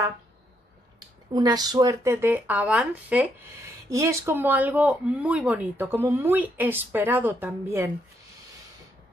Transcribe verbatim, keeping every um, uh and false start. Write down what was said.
Una suerte de avance y es como algo muy bonito, como muy esperado también.